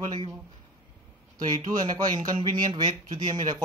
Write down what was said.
লাগিব। তো এইটো এনেকুৱা ইনকনভিনিয়েণ্ট ৱেত যদি আমি ৰেকৰ্ড।